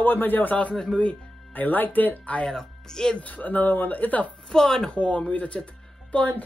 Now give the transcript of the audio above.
What was my general thoughts on this movie? I liked it. It's another one. It's a fun horror movie that's just fun.